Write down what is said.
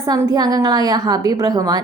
സമിതി അംഗങ്ങളായ ഹബീബ് റഹ്മാൻ,